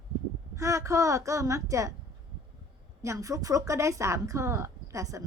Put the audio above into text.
5 ข้อก็มักจะอย่างฟลุกๆก็ได้ 3 ข้อแต่ส่วน